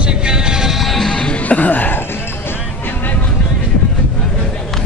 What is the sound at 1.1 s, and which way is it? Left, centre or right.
Music, left.